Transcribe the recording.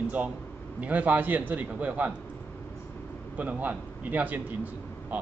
中，你会发现这里可不可以换？不能换，一定要先停止。